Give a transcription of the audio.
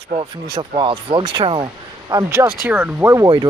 Spot for New South Wales Vlogs channel. I'm just here at Woy Woy.